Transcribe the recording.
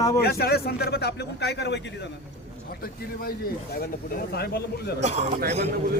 या सगळ्या संदर्भात आपल्याकडून काय कारवाई केली जाणार? अटक केली पाहिजे. साहेबांना बोलू.